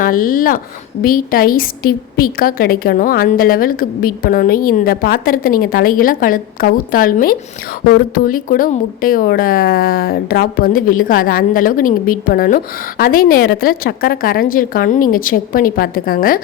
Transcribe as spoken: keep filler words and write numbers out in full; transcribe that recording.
நல்லா பீட் ஆகி ஸ்டிப்பிக்காக கிடைக்கணும். அந்த லெவலுக்கு பீட் பண்ணணும். இந்த பாத்திரத்தை நீங்கள் தலைகீழாக கழு கவுத்தாலுமே ஒரு துளி கூட முட்டையோட ட்ராப் வந்து விழுகாது. அந்த அளவுக்கு நீங்கள் பீட் பண்ணணும். அதே நேரத்தில் சர்க்கரை கரைஞ்சிருக்கான்னு நீங்கள் செக் பண்ணி பார்த்துக்கோங்க.